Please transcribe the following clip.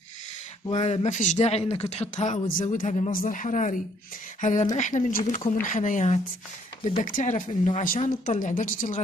وما فيش داعي انك تحطها أو تزودها بمصدر حراري. هلا لما إحنا بنجيب لكم منحنيات، بدك تعرف انه عشان تطلع درجة.